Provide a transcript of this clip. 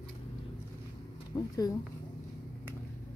ไม่ถึง